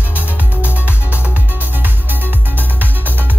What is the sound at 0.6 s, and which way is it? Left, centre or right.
Music, left.